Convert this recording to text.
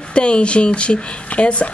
Tem, gente, essa...